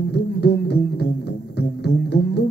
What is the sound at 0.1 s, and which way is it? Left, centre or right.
Music, left.